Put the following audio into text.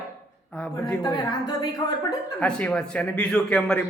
હા, બધી હોય. તમે રાંધો તો ખબર પડે ને તમને. સાચી વાત છે. અને બીજું કે અમારી.